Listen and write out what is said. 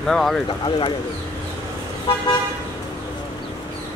Ma'am आ गई। आगे गाड़ी आ गई।